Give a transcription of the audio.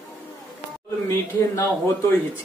मीठे ना हो तो।